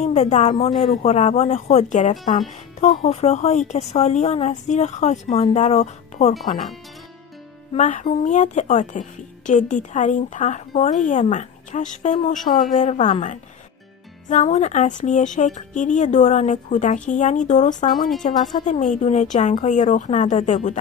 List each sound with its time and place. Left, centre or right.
0.0 s speech: left
7.7 s speech: left